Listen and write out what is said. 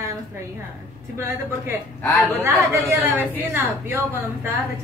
A nuestra hija. Simplemente porque ¿te acordás aquel día la vecina vio cuando me estaba rechazando?